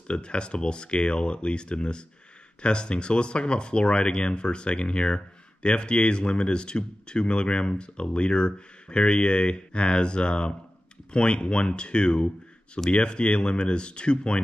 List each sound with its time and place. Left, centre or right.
0.1 s speech: left